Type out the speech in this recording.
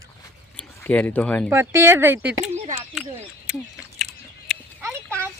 કેરી તો હોય નહીં. પતિ એ જઈ હતી.